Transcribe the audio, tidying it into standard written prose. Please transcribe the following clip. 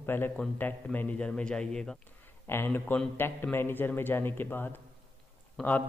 पहले contact manager में जाइएगा and contact manager में जाने के बाद आप